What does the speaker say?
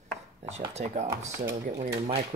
that you have to take off. So get one of your micro